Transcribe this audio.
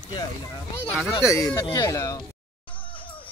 হ্যাঁ, 7টা আইল।